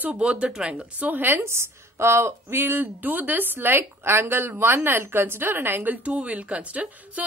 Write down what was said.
So both the triangles. So hence we'll do this like angle 1 I'll consider and angle 2 we'll consider. So